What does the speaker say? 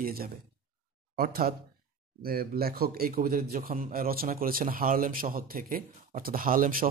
যাবে। অর্থাৎ লেখক এই কবিতাটি যখন রচনা করেছেন হারলেম শহর থেকে, অর্থাৎ হারলেম শহর।